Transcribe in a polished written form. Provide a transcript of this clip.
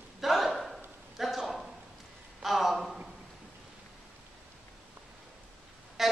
Done it. That's all. And